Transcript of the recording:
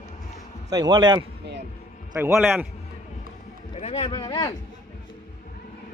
ใส่หัวแลน แม่น ใส่หัวแลน ไปนะแม่น ไปนะแม่น